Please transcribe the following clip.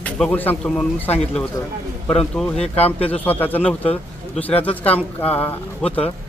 बघून सांगतो म्हणून सांगितलं होतं, परंतु हे काम त्याचं स्वतःचं नव्हतं, दुसऱ्याचंच काम होतं.